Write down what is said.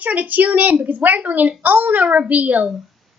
Sure to tune in because we're doing an owner reveal.